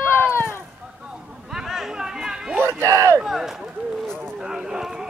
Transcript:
Urcă!